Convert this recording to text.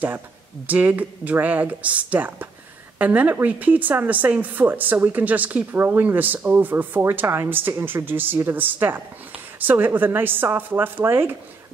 Step, dig, drag, step. And then it repeats on the same foot, so we can just keep rolling this over 4 times to introduce you to the step. So hit with a nice soft left leg.